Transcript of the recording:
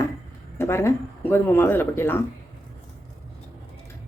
இந்த பாருங்கள், கோதுமை மாவு இதில் கொட்டிடலாம்.